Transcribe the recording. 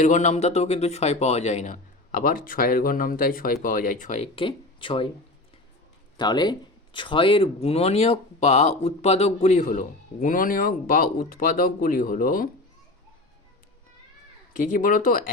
ঘর নামতাতেও কিন্তু 6 পাওয়া যায় না, আবার 6-এর ঘর নামতায় 6 পাওয়া যায়, 6 একে 6। তাহলে 6-এর গুণনীয়ক বা উৎপাদকগুলি হলো, গুণনীয়ক বা উৎপাদকগুলি হলো কী কী বলতো?